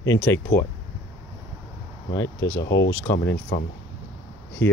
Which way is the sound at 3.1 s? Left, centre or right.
Left.